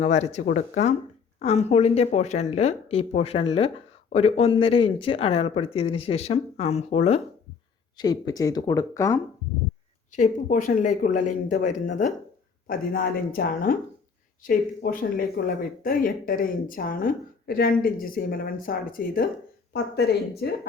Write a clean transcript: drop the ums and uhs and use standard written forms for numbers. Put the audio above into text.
വരച്ച് കൊടുക്കാം. ആം ഹോളിന്റെ പോർഷനിൽ, ഈ പോർഷനിൽ ഒരു 1.5 ഇഞ്ച് അടയാളപ്പെടുത്തിയതിന് ശേഷം arm hole shape ചെയ്ത് കൊടുക്കാം. ഷേപ്പ് പോർഷനിലേക്കുള്ള ലെങ്ത് വരുന്നത് 14 ഇഞ്ചാണ്. ഷേപ്പ് പോർഷനിലേക്കുള്ള വിഡ്ത്ത് 8.5 ഇഞ്ചാണ്. 2 inch seam allowance add ചെയ്ത് 10.5 ഇഞ്ച്.